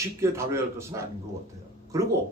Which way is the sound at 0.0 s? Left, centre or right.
Centre.